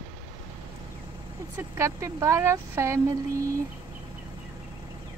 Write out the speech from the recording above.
It's a capybara family.